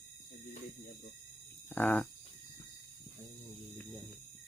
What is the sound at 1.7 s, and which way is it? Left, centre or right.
Speech, centre.